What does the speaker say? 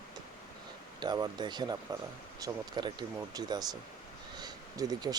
এটা আবার দেখেন আপনারা, চমৎকার একটি মসজিদ আছে। যদি কেউ।